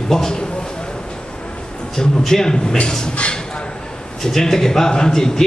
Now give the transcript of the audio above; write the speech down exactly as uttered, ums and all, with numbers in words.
Boschi, c'è un oceano in mezzo, c'è gente che va avanti e indietro.